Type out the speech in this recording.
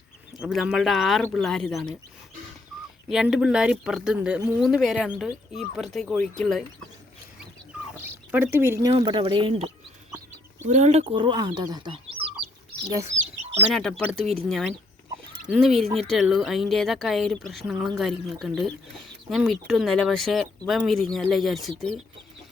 അപ്പോൾ നമ്മളുടെ 6 പിള്ളേരിതാണ്. 2 പിള്ളേർ ഇപ്പുറത്തുണ്ട്, 3 പേരുണ്ട് ഈ ഇപ്പുറത്തെ കോഴിക്കുള്ളത്. ഇപ്പുറത്ത് വിരിഞ്ഞോ ഇവിടെ അവിടെയുണ്ട്. ഒരാളുടെ കുറവ്. ആ അതാ അതാ ഗ്യാസ്, അവനാട്ടപ്പുറത്ത് വിരിഞ്ഞവൻ. ഇന്ന് വിരിഞ്ഞിട്ടേ ഉള്ളൂ. അതിന്റേതൊക്കെ ഒരു പ്രശ്നങ്ങളും കാര്യങ്ങളൊക്കെ ഉണ്ട്. ഞാൻ വിട്ടു ഇന്നലെ, പക്ഷേ ഇവൻ വിരിഞ്ഞല്ലേ വിചാരിച്ചിട്ട്.